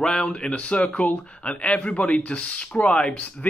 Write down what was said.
Round in a circle, and everybody describes